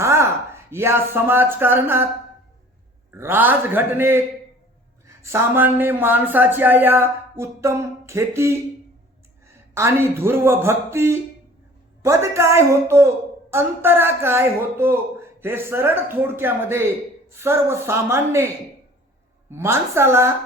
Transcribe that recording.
हा या समाजकारणात, राजघटनेत सामान्य माणसाच्या या उत्तम खेती आणि धुर्व भक्ती, पद काय होतो, अंतरा काय होतो, हे सरळ थोडक्यामध्ये सर्वसामान्य माणसाला.